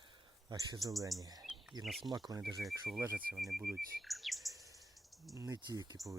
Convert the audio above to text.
А ще зелені. І на смак вони, навіть якщо влежаться, вони будуть не ті, які повинні.